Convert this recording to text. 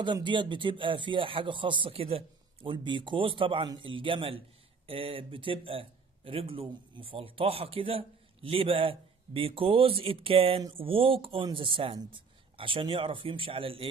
القدم ديت بتبقى فيها حاجة خاصة كده؟ قول because. طبعا الجمل بتبقى رجله مفلطحة كده، ليه بقى؟ Because it can walk on the sand، عشان يعرف يمشي على الايه؟